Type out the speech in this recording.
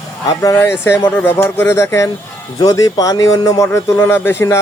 আপনারা ACI motor ব্যবহার করে দেখেন, যদি পানি অন্য মোটরের তুলনা বেশি না।